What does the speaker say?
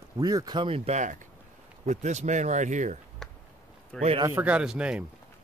We are coming back with this man right here. Wait, I forgot his name.